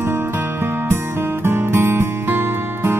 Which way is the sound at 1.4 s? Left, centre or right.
Right.